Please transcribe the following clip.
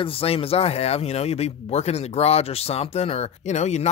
The same as I have, you know, you'll be working in the garage or something, or, you know, you knock